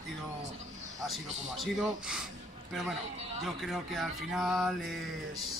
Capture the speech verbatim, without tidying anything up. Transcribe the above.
Partido ha sido como ha sido, pero bueno, yo creo que al final es.